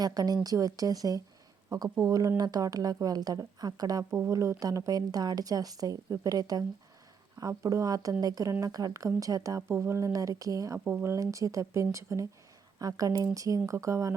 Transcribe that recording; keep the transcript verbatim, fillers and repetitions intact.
అక్కడి నుంచి వచ్చేసి ఒక పువ్వులున్న తోటలోకి వెళ్తాడు. అక్కడ పువ్వులు తనపై దాడి చేస్తాయి విపరీతంగా. అప్పుడు అతని దగ్గర ఉన్న ఖడ్గం చేత ఆ పువ్వులను నరికి ఆ పువ్వుల నుంచి తప్పించుకుని అక్కడి నుంచి ఇంకొక వనం.